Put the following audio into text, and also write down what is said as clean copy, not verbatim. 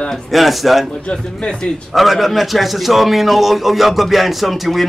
You understand? But just the message. Alright, but mi a try seh, so mi know how yuh go behind something weh yuh